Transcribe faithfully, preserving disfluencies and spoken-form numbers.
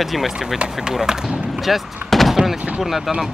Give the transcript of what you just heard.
Необходимости в этих фигурах. Часть построенных фигур на данном